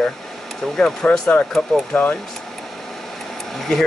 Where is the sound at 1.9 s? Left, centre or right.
Left.